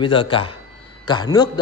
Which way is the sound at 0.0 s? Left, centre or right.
Centre.